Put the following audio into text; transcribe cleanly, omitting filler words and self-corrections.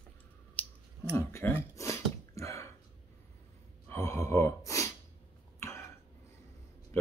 Okay. Oh.